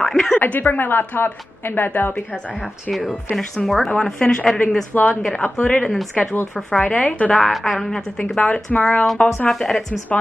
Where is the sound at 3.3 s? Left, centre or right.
Centre.